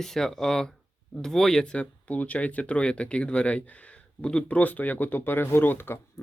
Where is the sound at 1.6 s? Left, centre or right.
Centre.